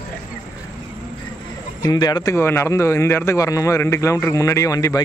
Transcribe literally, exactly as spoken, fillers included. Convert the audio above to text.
இந்த இடத்துக்கு நடந்து இந்த இடத்துக்கு வரணும்னா ரெண்டு கிலோமீட்டருக்கு முன்னாடியே வண்டி பைக்.